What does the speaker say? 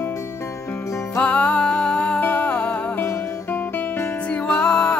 Far.